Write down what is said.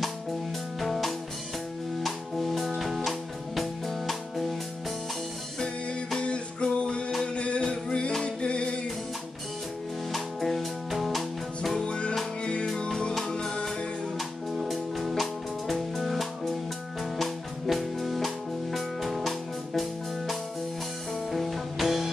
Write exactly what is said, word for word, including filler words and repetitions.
Baby's growing every day, throwing you the line.